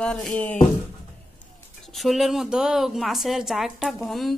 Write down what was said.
আর এই শরীরের মধ্যে মাছের যা একটা গন্ধ।